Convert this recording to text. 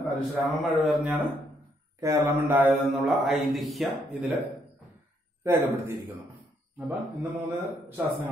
പരശുരാമൻ മഴുവെറിഞ്ഞാണ് കേരളം ഉണ്ടായതെന്നുള്ള ഐതിഹ്യം ഇതിൽ രേഖപ്പെടുത്തിയിരിക്കുന്നു. അപ്പൊ ഇന്ന് മൂന്ന് ശാസനങ്ങൾ.